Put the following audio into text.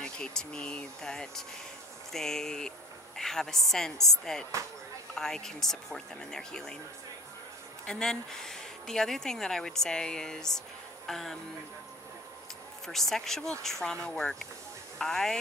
Communicate to me that they have a sense that I can support them in their healing. And then the other thing that I would say is for sexual trauma work, I